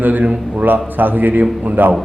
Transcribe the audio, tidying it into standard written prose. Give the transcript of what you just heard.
ഉള്ള സാഹചര്യം ഉണ്ടാവും.